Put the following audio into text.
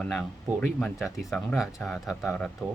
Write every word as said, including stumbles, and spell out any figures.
นัง ปุริมันจติสังราชาทตารัตโถ